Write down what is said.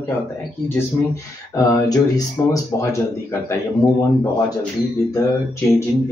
क्या होता है कि जिसमें जो रिस्पॉन्स बहुत जल्दी करता है या मूव ऑन बहुत जल्दी with the change in.